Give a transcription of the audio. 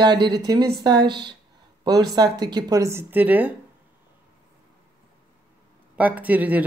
Yerleri temizler, bağırsaktaki parazitleri, bakterileri.